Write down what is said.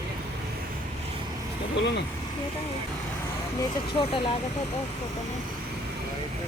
बोलो ना. हे काय? याच्यात छोटं लागत होतं, छोटं नाही.